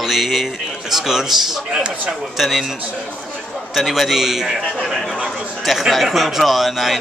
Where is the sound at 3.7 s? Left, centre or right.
Centre.